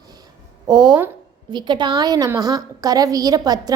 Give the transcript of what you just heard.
ఓం వికటాయ నమః కరవీరపత్రం.